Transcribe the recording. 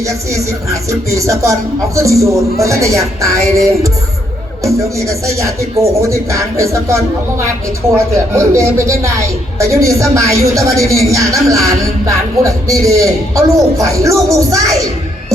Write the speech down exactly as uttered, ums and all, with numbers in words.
จักสี่สิบห้าสิบปีซะก่อน เอาขึ้นสิโดน เพราะท่านได้อยากตายเลย ช่วงนี้ก็ใส่ยาที่โกโหที่กลางไปซะก่อน เอามาว่าไปทัวร์เถอะมึงเดไปได้ไหน แต่อยู่ดีสบายอยู่แต่ว่าเดี๋ยวนี้อยากน้ำหลาน หลานผู้ใด นี่ดี เอาลูกไข่ ลูกลูกไส้